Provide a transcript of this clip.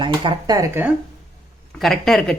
இது கரெக்டாக இருக்குது, கரெக்டாக இருக்குது.